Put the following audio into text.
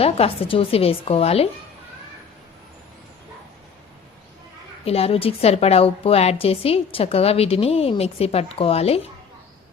కాస్త చూసి వేసుకోవాలి. ఇలా రుచికి సరిపడా ఉప్పు యాడ్ చేసి చక్కగా వీటిని మిక్సీ పట్టుకోవాలి.